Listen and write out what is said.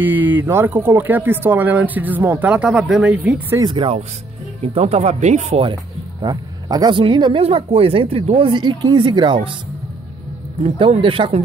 E na hora que eu coloquei a pistola nela antes de desmontar, ela tava dando aí 26 graus. Então tava bem fora, tá? A gasolina, a mesma coisa, entre 12 e 15 graus. Então deixar com